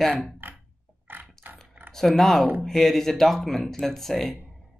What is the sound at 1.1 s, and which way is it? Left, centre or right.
Mechanisms, right.